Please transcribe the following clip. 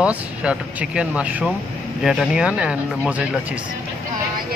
Shredded chicken, mushroom, red onion and mozzarella cheese.